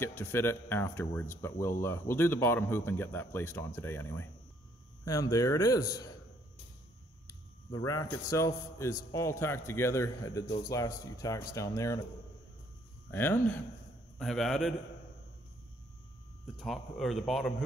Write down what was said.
To fit it afterwards, but we'll do the bottom hoop and get that placed on today anyway. And there it is. The rack itself is all tacked together. I did those last few tacks down there, and I've added the top or the bottom hoop.